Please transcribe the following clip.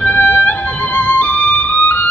(no speech)